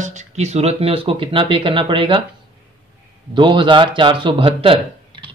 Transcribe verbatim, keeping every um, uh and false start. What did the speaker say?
की सूरत में उसको कितना पे करना पड़ेगा? दो हज़ार चार सौ बहत्तर।